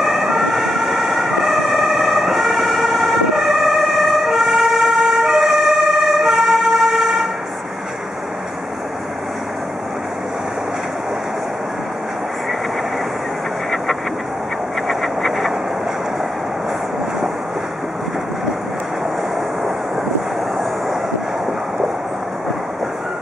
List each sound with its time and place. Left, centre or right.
0.0 s emergency vehicle: centre
5.1 s emergency vehicle: right
5.4 s emergency vehicle: centre
14.9 s vehicle: centre